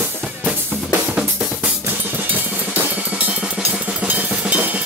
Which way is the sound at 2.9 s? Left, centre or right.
Centre.